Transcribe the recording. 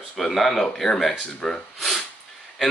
But not no Air Maxes, bro. And